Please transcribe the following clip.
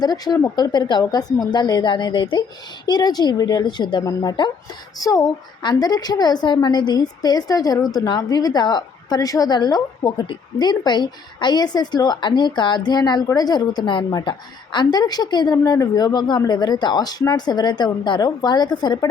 అంతరిక్షంలో మొక్కలు పెరిగే అవకాశం ఉందా లేదా అనేది అయితే ఈరోజు ఈ వీడియోలో చూద్దామన్నమాట. సో అంతరిక్ష వ్యవసాయం అనేది స్పేస్లో జరుగుతున్న వివిధ పరిశోధనలో ఒకటి. దీనిపై ఐఎస్ఎస్లో అనేక అధ్యయనాలు కూడా జరుగుతున్నాయన్నమాట. అంతరిక్ష కేంద్రంలోని వ్యోమగాములు ఎవరైతే ఆస్ట్రోనాట్స్ ఎవరైతే ఉంటారో వాళ్ళకి సరిపడా.